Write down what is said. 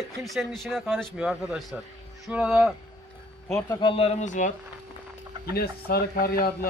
Kimsenin işine karışmıyor arkadaşlar. Şurada portakallarımız var. Yine sarı kar yağdılar.